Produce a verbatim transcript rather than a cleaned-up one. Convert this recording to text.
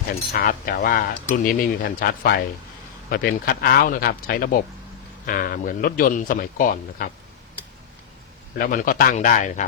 แผ่นชาร์จ แต่ว่ารุ่นนี้ไม่มีแผ่นชาร์จไฟ มันเป็นคัตเอาต์นะครับ ใช้ระบบ อ่าเหมือนรถยนต์สมัยก่อนนะครับ แล้วมันก็ตั้งได้นะครับ